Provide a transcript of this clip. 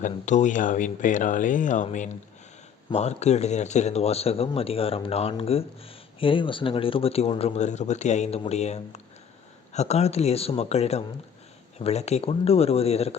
தூயாவின் பெயராலே ஆமீன். மார்க்கு எழுதிய நற்செய்தியிலிருந்து வாசகம், அதிகாரம் 4, இறை வசனங்கள் 21 முதல் 25 முடிய. அக்காலத்தில் இயேசு மக்களிடம், விளக்கை கொண்டு வருவது எதற்காக?